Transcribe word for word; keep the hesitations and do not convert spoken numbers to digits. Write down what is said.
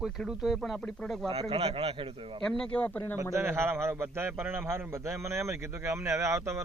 કોઈ ખેડૂતોએ પણ આપણી પ્રોડક્ટ વાપરેલી છે? ઘણા ઘણા ખેડૂતોએ વાપરી. એમને કેવા પરિણામ મળેલા? બધાને સારામાં સારું, બધાએ પરિણામ સારું. બધાએ મને એમ જ કીધું કે અમને હવે આવતા.